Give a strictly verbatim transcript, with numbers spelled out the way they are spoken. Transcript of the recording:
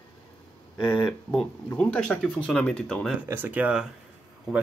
É, bom, vamos testar aqui o funcionamento então, né? Essa aqui é a conversa.